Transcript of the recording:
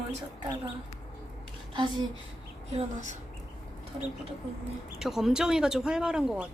쉬었다가 다시 일어나서 털을 뿌리고 있네요. 저 검정이가 좀 활발한 것 같아.